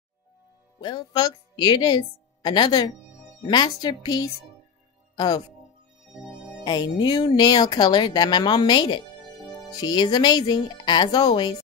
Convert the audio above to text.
Well, folks, here it is. Another masterpiece of a new nail color that my mom made it. She is amazing, as always.